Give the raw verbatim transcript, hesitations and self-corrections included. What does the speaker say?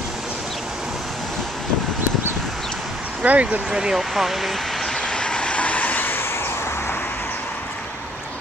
Very good video quality.